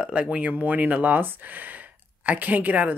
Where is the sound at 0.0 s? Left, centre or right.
Right.